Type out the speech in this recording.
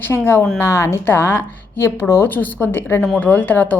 లక్ష్యంగా ఉన్న అనిత ఎప్పుడో చూసుకుంది. 2-3 రోజుల తర్వాత.